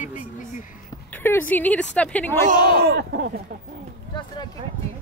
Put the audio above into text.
Cruz, you need to stop hitting my ball. Justin, I kick it to you.